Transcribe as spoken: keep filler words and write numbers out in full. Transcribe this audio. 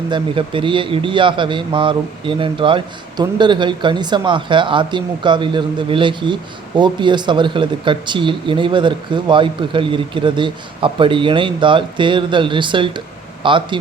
மிகப்பெரிய இடியாகவே மாறும். ஏனென்றால் தொண்டர்கள் கணிசமாக அதிமுகவிலிருந்து விலகி ஓபிஎஸ் அவர்களது கட்சியில் இணைவதற்கு வாய்ப்புகள் இருக்கிறது. அப்படி இணைந்தால் தேர்தல் ரிசல்ட் அதி.